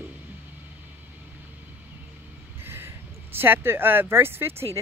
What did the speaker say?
Verse 15, it